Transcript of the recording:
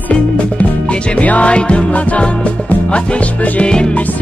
Gecemi aydınlatan ateş böceğim misin?